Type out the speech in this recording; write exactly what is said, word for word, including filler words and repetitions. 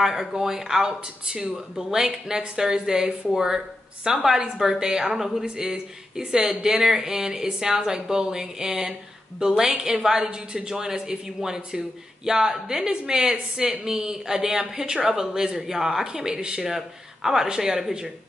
I are going out to blank next Thursday for somebody's birthday. I don't know who this is. He said dinner and it sounds like bowling, and blank invited you to join us if you wanted to. Y'all, then this man sent me a damn picture of a lizard, y'all. I can't make this shit up. I'm about to show y'all the picture.